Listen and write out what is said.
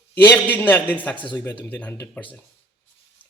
একদিন না একদিন সাকসেস অইবায় তুমি 100%।